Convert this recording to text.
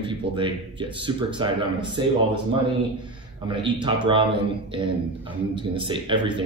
People, they get super excited. I'm gonna save all this money. I'm gonna eat Top Ramen, and I'm gonna save everything.